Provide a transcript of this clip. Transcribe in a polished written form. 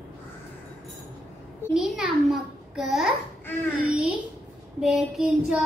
ഇനി നമുക്ക് ഈ ബേക്കിംഗ്.